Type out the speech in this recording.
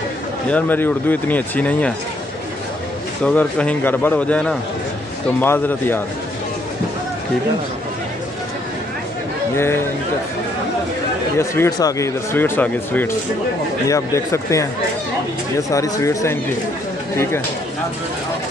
यार मेरी उर्दू इतनी अच्छी नहीं है, तो अगर कहीं गड़बड़ हो जाए ना तो माजरत यार, ठीक है। ये इनका ये स्वीट्स आ गई इधर, स्वीट्स आ गई, स्वीट्स ये आप देख सकते हैं, ये सारी स्वीट्स हैं इनकी, ठीक है।